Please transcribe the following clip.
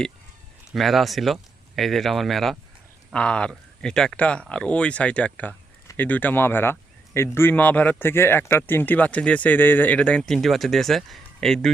মেরা ছিল, এই যে এটা আমার মেরা, আর এটা একটা, আর ওই সাইডে একটা, এই দুইটা মা ভেড়া। এই দুই মা ভেড়ার থেকে একটা তিনটি বাচ্চা দিয়েছে। এই এটা দেখেন তিনটি বাচ্চা দিয়েছে। এই দুই।